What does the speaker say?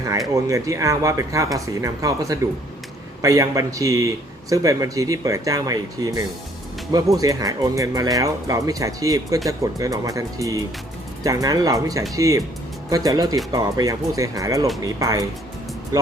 หายโอนเงินที่อ้างว่าเป็นค่าภาษีนำเข้าพัสดุ ไปยังบัญชี ซึ่งเป็นบัญชีที่เปิดจ้างมาอีกทีหนึ่ง เมื่อผู้เสียหายโอนเงินมาแล้วเหล่ามิจฉาชีพก็จะกดเงินออกมาทันที จากนั้นเหล่ามิจฉาชีพก็จะเลิกติดต่อไปยังผู้เสียหายและหลบหนีไป